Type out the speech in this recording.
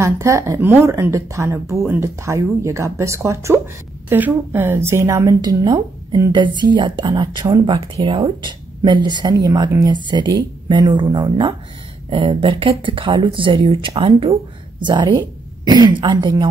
እናንተ more እንድታነቡ እንድታዩ የጋበዝኳችሁ። ጥሩ ዜና ምንድን ነው? እንደዚህ ያጣናቸውን ባክቴሪያዎች መልሰን የማግኘት ዘዴ መኖሩ ነውና በርከት ካሉት ዘዴዎች አንዱ ዛሬ አንደኛው።